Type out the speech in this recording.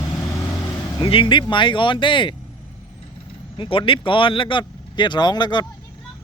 มึงยิง diff ใหม่ก่อนเต้ มึงกด diff ก่อนแล้วก็เกียร์สองแล้วก็